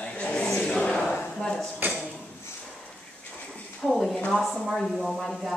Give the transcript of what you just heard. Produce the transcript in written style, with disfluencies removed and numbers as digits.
Thanks be to God. Let us pray. Holy and awesome are you, Almighty God.